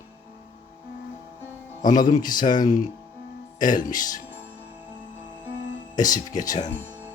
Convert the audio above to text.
Anladım ki sen elmişsin. Esip geçen.